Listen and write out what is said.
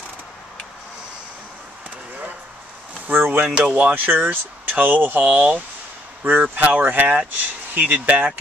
Rear window washers, tow haul, rear power hatch, heated back.